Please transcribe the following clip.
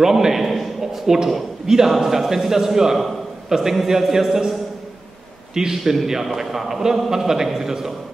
Romney, Otto. Wieder haben Sie das. Wenn Sie das hören, was denken Sie als erstes? Die spinnen, die Amerikaner, oder? Manchmal denken Sie das doch.